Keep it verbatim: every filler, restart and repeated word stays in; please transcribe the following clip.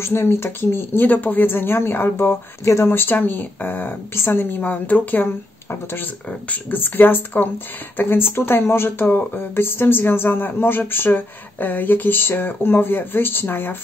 Różnymi takimi niedopowiedzeniami albo wiadomościami pisanymi małym drukiem, albo też z, z gwiazdką. Tak więc tutaj może to być z tym związane, może przy jakiejś umowie wyjść na jaw.